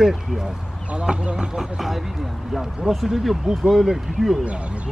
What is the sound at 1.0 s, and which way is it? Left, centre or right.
Speech, right.